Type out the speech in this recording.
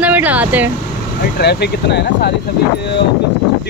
कितना मिनट लगाते हैं? ट्रैफिक इतना है ना, सारी सभी।